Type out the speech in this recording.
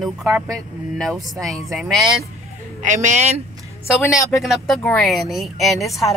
New carpet, no stains. Amen. Amen. So we're now picking up the granny, and it's hot.